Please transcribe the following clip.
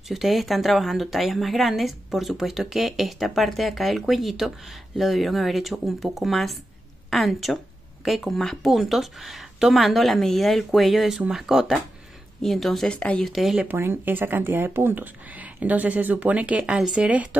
Si ustedes están trabajando tallas más grandes, por supuesto que esta parte de acá del cuellito lo debieron haber hecho un poco más ancho, ¿ok? Con más puntos, tomando la medida del cuello de su mascota, y entonces allí ustedes le ponen esa cantidad de puntos. Entonces se supone que al ser esto